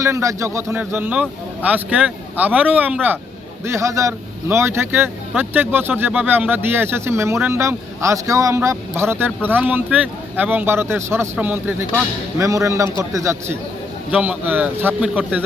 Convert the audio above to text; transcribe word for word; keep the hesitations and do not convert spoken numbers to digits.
রাজ্য গঠনের জন্য আজকে আবারও আমরা দুই হাজার নয় থেকে প্রত্যেক বছর যেভাবে আমরা দিয়ে এসেছি মেমোরেন্ডাম, আজকেও আমরা ভারতের প্রধানমন্ত্রী এবং ভারতের স্বরাষ্ট্রমন্ত্রীর নিকট মেমোরেন্ডাম করতে যাচ্ছি, জমা সাবমিট করতে।